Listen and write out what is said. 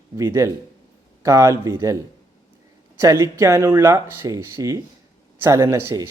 വിരൽ, കാൽവിരൽ. ചലിക്കാനുള്ള ശേഷി ചലനശേഷി.